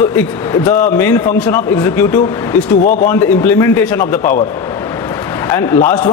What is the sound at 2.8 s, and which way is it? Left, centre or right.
Speech, left.